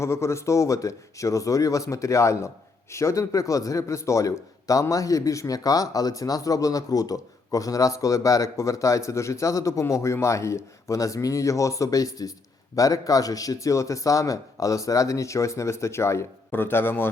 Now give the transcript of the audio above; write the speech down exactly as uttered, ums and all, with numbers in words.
Використовувати, що розорює вас матеріально. Ще один приклад з "Гри престолів". Там магія більш м'яка, але ціна зроблена круто. Кожен раз, коли Берек повертається до життя за допомогою магії, вона змінює його особистість. Берек каже, що тіло те саме, але всередині чогось не вистачає. Проте ви можете.